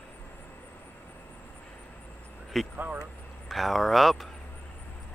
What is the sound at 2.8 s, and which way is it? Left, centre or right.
Vehicle, centre.